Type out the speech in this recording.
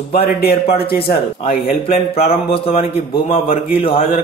సుబ్బారెడ్డి ఏర్పాటు చేశారు. ఆ హెల్ప్ లైన్ ప్రారంభోత్సవానికి భూమా వర్గీయులు హాజరు.